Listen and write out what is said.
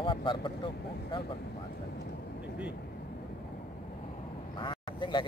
Bar petuk budal bar Jumatan. Ning ndi? Mancing lagi.